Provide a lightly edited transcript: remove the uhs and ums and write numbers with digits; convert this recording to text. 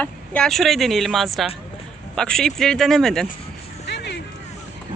Gel şurayı deneyelim Azra. Bak şu ipleri denemedin.